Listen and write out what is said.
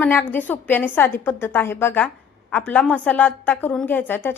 आणि अगदी सोपी आणि साधी पद्धत आहे. बघा, आपला मसाला आत्ता करून घ्यायचा आहे.